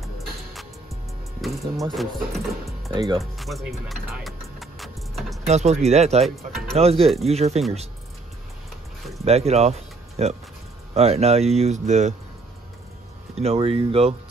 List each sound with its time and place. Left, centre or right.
1.4 s speech: centre
2.9 s speech: centre
3.2 s music: centre
5.5 s speech: right
6.2 s speech: centre
6.7 s speech: right
9.2 s speech: right
13.3 s speech: right